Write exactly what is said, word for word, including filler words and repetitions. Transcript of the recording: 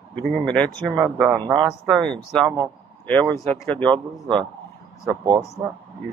Drugim rečima, da nastavim samo, evo i sad kad je odlazila sa posla.